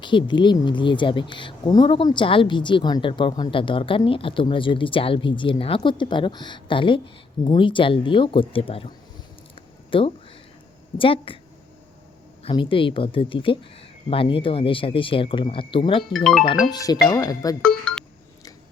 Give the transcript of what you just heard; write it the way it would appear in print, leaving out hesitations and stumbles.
দিলেই মিলিয়ে যাবে। কোনো রকম চাল ভিজিয়ে ঘন্টার পর ঘন্টা দরকার নেই। আর তোমরা যদি চাল ভিজিয়ে না করতে পারো তাহলে গুঁড়ি চাল দিয়েও করতে পারো। তো যাক, আমি তো এই পদ্ধতিতে বানিয়ে তোমাদের সাথে শেয়ার করলাম, আর তোমরা কীভাবে বানাও সেটাও একবার।